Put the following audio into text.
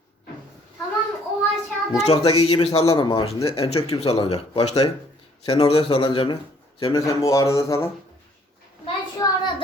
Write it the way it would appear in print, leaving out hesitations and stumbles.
Tamam, o aşağıdan. Mutfaktaki gibi sallanın bana şimdi. En çok kim sallanacak? Başlayın. Sen orada sallan Cemre. Cemre, sen bu arada sallan. Ben şu arada.